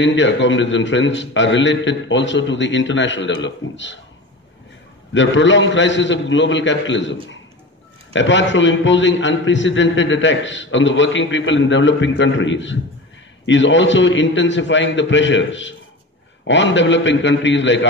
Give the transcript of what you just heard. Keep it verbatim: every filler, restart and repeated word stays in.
India, comrades and friends, are related also to the international developments. The prolonged crisis of global capitalism, apart from imposing unprecedented attacks on the working people in developing countries, is also intensifying the pressures on developing countries like